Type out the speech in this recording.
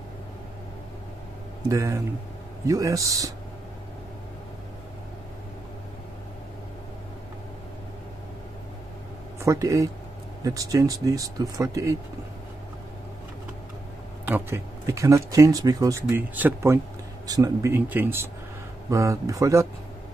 Then US 48. Let's change this to 48. Okay, I cannot change because the set point is not being changed. But before that,